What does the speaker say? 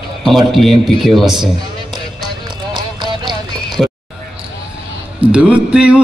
আমাৰ TMPKও আছে।